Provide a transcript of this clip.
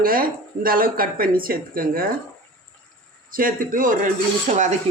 இந்த அளவுக்கு கட் பண்ணி சேர்த்துக்கோங்க. சேர்த்துட்டு ஒரு 2 நிமிஷம் வதக்கி.